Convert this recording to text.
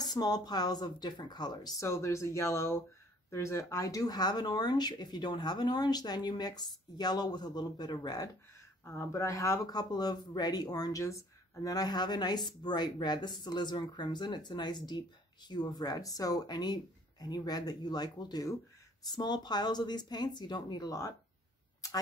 Small piles of different colors. So there's a yellow, I do have an orange. If you don't have an orange, then you mix yellow with a little bit of red. But I have a couple of reddy oranges, and then I have a nice bright red. This is alizarin crimson. It's a nice deep hue of red. So any red that you like will do. Small piles of these paints, you don't need a lot.